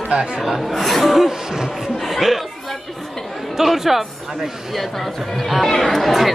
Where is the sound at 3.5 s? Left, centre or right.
Centre.